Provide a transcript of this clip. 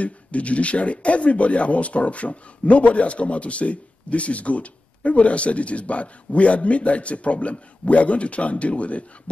The judiciary, everybody abhors corruption. Nobody has come out to say this is good. Everybody has said it is bad. We admit that it's a problem. We are going to try and deal with it.